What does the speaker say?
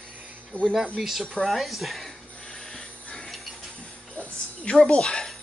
I would not be surprised. Let's dribble.